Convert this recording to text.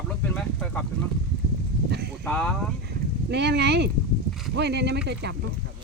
ขับรถเป็นไหมใครขับเป็นมั้ง โอ้ตา เนนไง โอ้ยเนนยังไม่เคยจับเนอะ